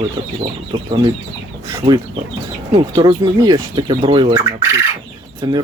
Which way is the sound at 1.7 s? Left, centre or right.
Centre.